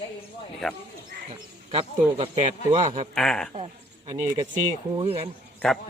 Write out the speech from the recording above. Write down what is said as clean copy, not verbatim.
นี่ครับ กับตัวกับแปดตัวครับ อ่า อันนี้ก็สี่คู่คือกัน ครับ